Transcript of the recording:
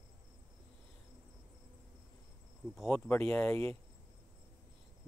बहुत बढ़िया है ये।